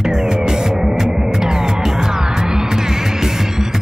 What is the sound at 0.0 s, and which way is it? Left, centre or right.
Music, centre.